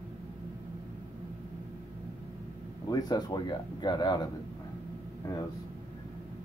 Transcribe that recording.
At least that's what I got out of it. Is.